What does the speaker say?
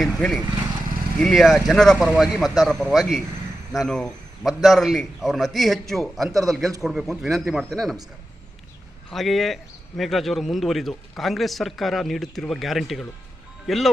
ಅಂತ ಹೇಳಿ ಇಲ್ಲಿಯ ಜನರ ಪರವಾಗಿ, ಮತದಾರರ ಪರವಾಗಿ ನಾನು ಮತದಾರರಲ್ಲಿ ಅವ್ರನ್ನ ಅತಿ ಹೆಚ್ಚು ಅಂತರದಲ್ಲಿ ಗೆಲ್ಲಿಸ್ಕೊಡ್ಬೇಕು ಅಂತ ವಿನಂತಿ ಮಾಡ್ತೇನೆ. ನಮಸ್ಕಾರ. ಹಾಗೆಯೇ ಮೇಘರಾಜ್ ಅವರು ಮುಂದುವರಿದು, ಕಾಂಗ್ರೆಸ್ ಸರ್ಕಾರ ನೀಡುತ್ತಿರುವ ಗ್ಯಾರಂಟಿಗಳು ಎಲ್ಲ.